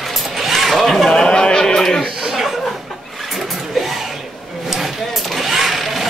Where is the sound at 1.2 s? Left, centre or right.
Left.